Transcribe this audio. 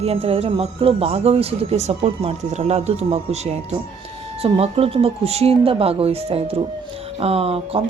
ಅಂತ ಹೇಳಿದ್ರೆ, ಮಕ್ಕಳು ಭಾಗವಹಿಸೋದಕ್ಕೆ ಸಪೋರ್ಟ್ ಮಾಡ್ತಿದ್ರಲ್ಲ, ಅದು ತುಂಬ ಖುಷಿ ಆಯಿತು. ಸೊ ಮಕ್ಕಳು ತುಂಬ ಖುಷಿಯಿಂದ ಭಾಗವಹಿಸ್ತಾಯಿದ್ರು.